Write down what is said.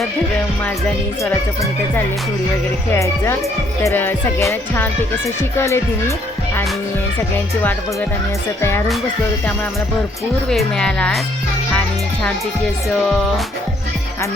तर माझं आणि स्वराचं पण इथं चालले फुगडी वगैरे खेळायचं. तर सगळ्यांना छानपैकी असं शिकवले तिने आणि सगळ्यांची वाट बघत आम्ही असं तयार होऊन बसलो होतो, त्यामुळे आम्हाला भरपूर वेळ मिळाला आज. आणि छानपैकी असं आम्ही.